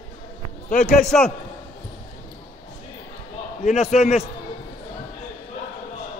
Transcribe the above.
Стой, Кайсан! Иди на свое место.